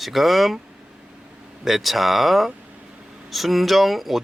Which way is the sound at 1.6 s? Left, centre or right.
Centre.